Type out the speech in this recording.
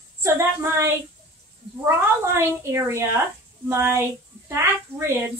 So that my bra line area, my back ribs,